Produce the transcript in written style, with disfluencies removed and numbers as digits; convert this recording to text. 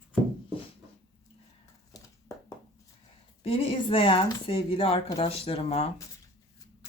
Beni izleyen sevgili arkadaşlarıma.